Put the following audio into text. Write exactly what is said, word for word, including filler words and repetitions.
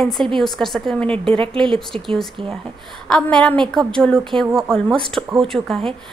Pencil भी use कर सकते हो, मैंने directly lipstick use किया है। अब मेरा मेकअप जो लुक है वो ऑलमोस्ट हो चुका है।